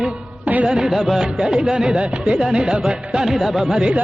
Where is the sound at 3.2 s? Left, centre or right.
Centre.